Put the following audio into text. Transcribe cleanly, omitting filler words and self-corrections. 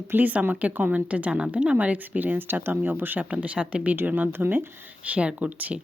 Please আমাকে কমেন্টে জানাবেন। আমার এক্সপিরিয়েন্সটা তো আমি অবশ্যই আপনাদের সাথে ভিডিওর মাধ্যমে শেয়ার করছি।